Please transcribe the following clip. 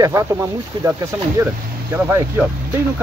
Tomar muito cuidado com essa mangueira, que ela vai aqui, ó, bem no